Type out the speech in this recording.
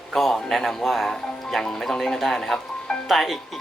ก็แนะนำว่ายังไม่ต้องเล่นก็ได้นะครับ แต่อีก